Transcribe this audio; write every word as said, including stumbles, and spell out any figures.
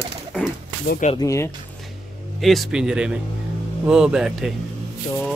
वो कर दिए हैं इस पिंजरे में, वो बैठे। तो।